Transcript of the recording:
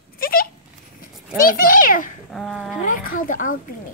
Sisi! Sisi! What I call the ugly.